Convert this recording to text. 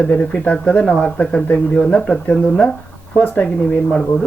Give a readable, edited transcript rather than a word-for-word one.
Benefit ಆಗ್ತದೆ. ನಾವು ಹಾಕ್ತಕ್ಕಂಥ ವಿಡಿಯೋನ ಪ್ರತಿಯೊಂದನ್ನ ಫಸ್ಟ್ ಆಗಿ ನೀವೇನು ಮಾಡ್ಬೋದು.